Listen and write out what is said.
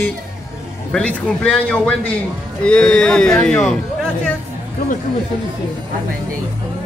Feliz cumpleaños, Wendy. Feliz cumpleaños. Gracias. ¿Cómo se dice?